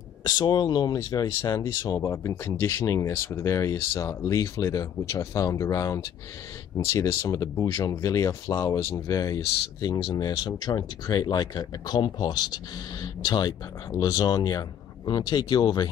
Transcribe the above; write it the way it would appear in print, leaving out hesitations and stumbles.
Soil normally is very sandy soil, but I've been conditioning this with various leaf litter, which I found around. You can see there's some of the bougainvillea flowers and various things in there. So I'm trying to create like a compost type lasagna. I'm going to take you over